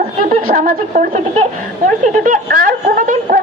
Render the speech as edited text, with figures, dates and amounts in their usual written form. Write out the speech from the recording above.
সাংস্কৃতিক সামাজিক পরিস্থিতিতে আর কোনোদিন।